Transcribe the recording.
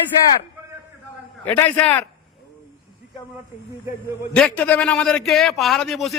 Sir, এটাই sir, দেখতে দেবেন আমাদেরকে, পাহারা দিয়ে বসে।